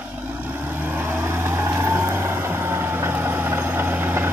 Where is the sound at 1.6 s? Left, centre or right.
Right.